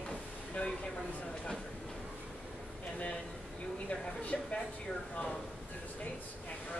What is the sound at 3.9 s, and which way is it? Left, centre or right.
Speech, left.